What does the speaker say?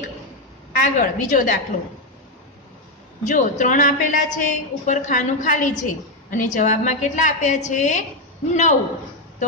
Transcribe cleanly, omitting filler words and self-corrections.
આગળ બીજો દાખલો. જો 3 આપેલા છે, ઉપર ખાનું ખાલી છે અને જવાબમાં કેટલા આપ્યા છે? 9. તો